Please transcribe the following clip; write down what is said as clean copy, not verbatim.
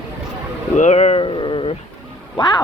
ว้าว